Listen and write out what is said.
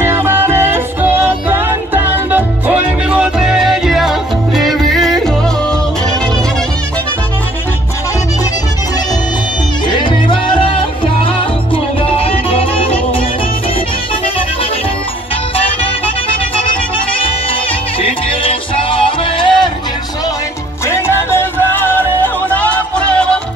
Amanezco cantando con mi botella de vino y mi baraja jugando. Si quieren saber quién soy, venga, les daré una prueba.